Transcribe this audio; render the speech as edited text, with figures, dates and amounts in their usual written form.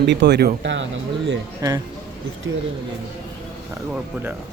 വണ്ടി ഇപ്പോൾ വരുമോ? നമ്മളില്ലേ ലിഫ്റ്റ് കയറിയാൽ മതിയായിരുന്നു. അത് കുഴപ്പമില്ല.